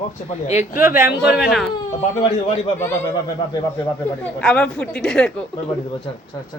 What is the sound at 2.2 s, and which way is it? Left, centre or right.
Speech, left.